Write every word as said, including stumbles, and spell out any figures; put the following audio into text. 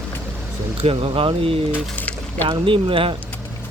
เสียงเครื่องของเขานี่ ยางนิ่มเลยฮะ